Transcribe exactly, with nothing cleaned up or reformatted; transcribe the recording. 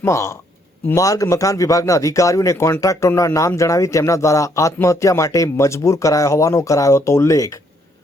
માર્ગ મકાન વિભાગના અધિકારીઓને કોન્ટ્રાક્ટરોના નામ જણાવી તેમના દ્વારા આત્મહત્યા માટે મજબૂર કરાયા હોવાનો કરાયો હતો ઉલ્લેખ.